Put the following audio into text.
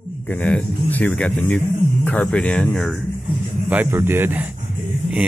Gonna see, we got the new carpet in, or Viper did.